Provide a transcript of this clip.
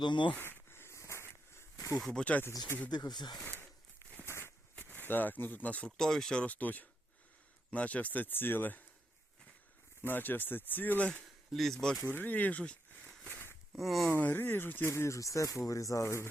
Давно. Фух, вибачайте, трішки задихався. Так, ну тут у нас фруктові ще ростуть. Наче все ціле. Наче все ціле. Ліс, бачу, ріжуть. О, ріжуть і ріжуть, все повирізали.